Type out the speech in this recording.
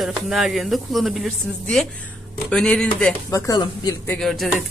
Tarafında her yerinde kullanabilirsiniz diye önerildi. Bakalım birlikte göreceğiz.